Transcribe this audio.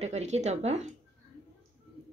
କରିକି ଦେବା।